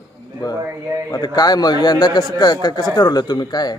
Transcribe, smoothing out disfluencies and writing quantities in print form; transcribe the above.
बर, आता काय मग यंदा कसं ठरवलं तुम्ही काय?